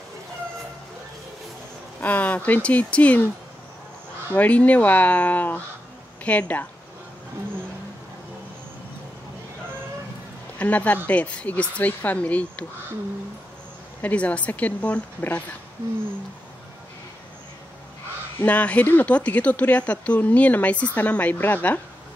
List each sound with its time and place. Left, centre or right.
2.0 s speech: centre
4.3 s speech: centre
10.6 s speech: centre
14.0 s speech: centre
18.4 s speech: centre